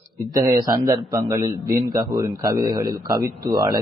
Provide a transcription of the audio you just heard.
இத்தகைய சந்தர்ப்பங்களில் தீன் கபூரின் கவிதைகளில் கவித்துவ.